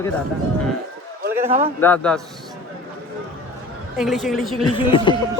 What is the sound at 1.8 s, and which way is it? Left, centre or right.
Speech, centre.